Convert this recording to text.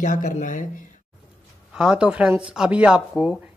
क्या करना है। हाँ तो फ्रेंड्स, अभी आपको